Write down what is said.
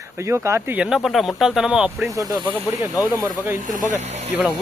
ஐயோ கார்த்தி என்ன பண்ற முட்டாள்தனமா அப்படின்னு சொல்லிட்டு ஒரு பக்கம் பிடிக்க, கௌதம் ஒரு பக்கம் இழுத்துன்னு போக, இவளை.